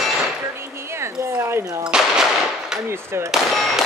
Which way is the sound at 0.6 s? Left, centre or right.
Right.